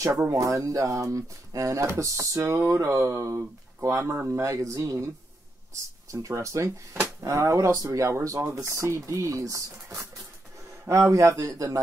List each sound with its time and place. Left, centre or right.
0.3 s speech: right
6.1 s speech: right